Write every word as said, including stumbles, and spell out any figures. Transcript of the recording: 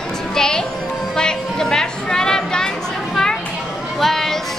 Today, but the best ride I've done so far was